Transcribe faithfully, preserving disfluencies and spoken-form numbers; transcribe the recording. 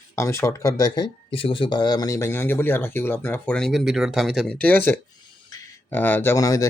আমি শর্টকাট দেখাই, কিছু কিছু মানে ভেঙে ভেঙে বলি, আর বাকিগুলো আপনারা পড়ে নেবেন ভিডিওটা থামিয়ে থামিয়ে, ঠিক আছে? যেমন আমি।